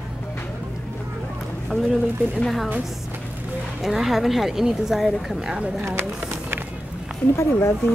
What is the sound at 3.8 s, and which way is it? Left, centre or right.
Speech, centre.